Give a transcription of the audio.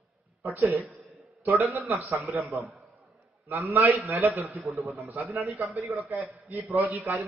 പക്ഷേ തുടങ്ങുന്ന സംരംഭം നന്നായി നിലനിർത്തി കൊണ്ടുപോകുന്ന, അതിനാണ് ഈ കമ്പനികളൊക്കെ ഈ കാര്യം.